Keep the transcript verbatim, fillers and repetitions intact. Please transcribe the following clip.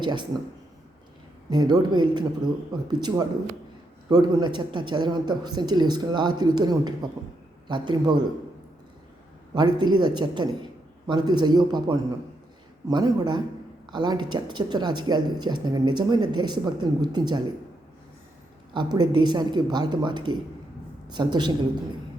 చేస్తున్నాం. నేను రోడ్డు మీద వెళ్తున్నప్పుడు ఒక పిచ్చివాడు రోడ్డు మీద ఉన్న చెత్త చెదరం అంతా సంచిలో వేసుకుని అలా తిరుగుతూనే ఉంటాడు పాపం, రాత్రి పగలు. వాడికి తెలియదు ఆ చెత్తని, మనకు తెలుసు, అయ్యో పాపం అంటున్నాం. మనం కూడా అలాంటి చెత్త చెత్త రాజకీయాలు చేస్తున్నాం. కానీ నిజమైన దేశభక్తులను గుర్తించాలి. అప్పుడే దేశానికి, భారతమాతకి సంతోషం కలుగుతుంది.